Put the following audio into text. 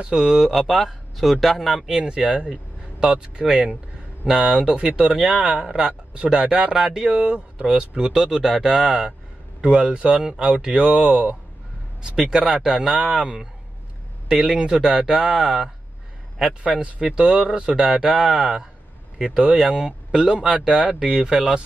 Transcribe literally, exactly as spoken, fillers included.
Su, apa sudah enam inch ya, touchscreen. Nah, untuk fiturnya ra, sudah ada radio, terus Bluetooth sudah ada, dual zone audio, speaker ada enam, tiling sudah ada, advance fitur sudah ada gitu. Yang belum ada di Veloz.